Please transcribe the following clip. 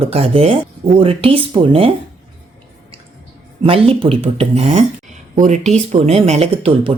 கொடுக்காது. ஒரு டீஸ்பூனு மல்லிப்பொடி போட்டுங்க. ஒரு டீஸ்பூனு மிளகுத்தூள்.